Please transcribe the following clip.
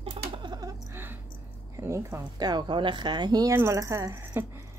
อันนี้ของเก่าเขานะคะ เฮี้ยนหมดแล้วค่ะ